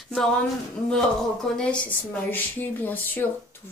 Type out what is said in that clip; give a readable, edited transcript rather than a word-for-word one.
Me reconnaît, c'est Smashi, bien sûr.